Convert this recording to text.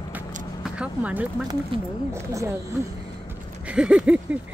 Khóc mà nước mắt nước mũi bây giờ.